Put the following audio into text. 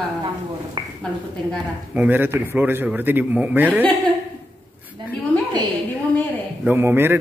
Tambor, Maluku Tenggara. Maumere itu di Flores, berarti di Maumere? Dan di Maumere, di Maumere. Dong Maumere.